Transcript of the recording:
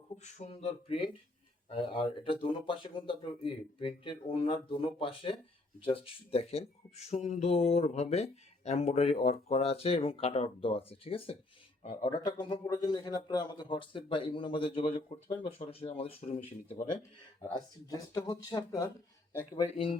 খুব সুন্দর প্রিন্ট। আর এটা দোনো পাশে কিন্তু আপনার প্রিন্টের ওড়নার দোনো পাশে জাস্ট দেখেন খুব সুন্দরভাবে এমব্রয়ডারি ওয়ার্ক করা আছে এবং কাট আউট দেওয়া আছে, ঠিক আছে। আর অর্ডারটা কনফার্ম করার জন্য এখানে আপনারা আমাদের হোয়াটসঅ্যাপ বা ইমো আমাদের যোগাযোগ করতে পারেন বা সরাসরি আমাদের শোরুমে এসে নিতে পারেন। আর আজকের ড্রেসটা হচ্ছে আপনার একেবারে।